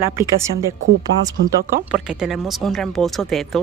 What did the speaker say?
La aplicación de coupons.com porque tenemos un reembolso de